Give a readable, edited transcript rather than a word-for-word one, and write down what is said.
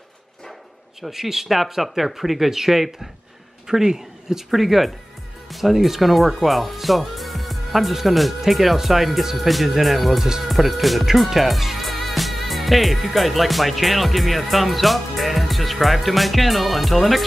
So she snaps up there pretty good shape. It's pretty good. So I think it's going to work well. So I'm just going to take it outside and get some pigeons in it, and we'll just put it to the true test. Hey, if you guys like my channel, give me a thumbs up and subscribe to my channel. Until the next